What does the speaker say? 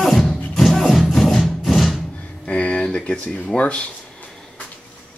And it gets even worse.